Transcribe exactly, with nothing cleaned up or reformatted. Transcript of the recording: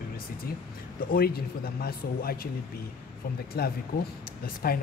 Curiosity. The origin for the muscle will actually be from the clavicle, the spinal.